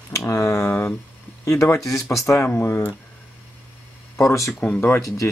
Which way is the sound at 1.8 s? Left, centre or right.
Left.